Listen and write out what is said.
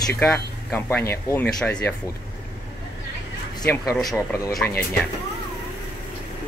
Компания Olmish Asia Food. Всем хорошего продолжения дня.